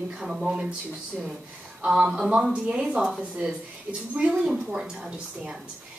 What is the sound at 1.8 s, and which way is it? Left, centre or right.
A woman's voice, centre.